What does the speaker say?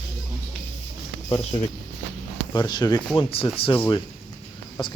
Перше віконце — це ви. А